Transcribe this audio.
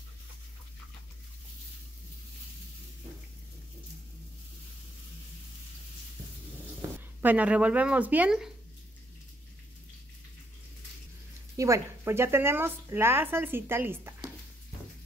Bueno, revolvemos bien. Y bueno, pues ya tenemos la salsita lista.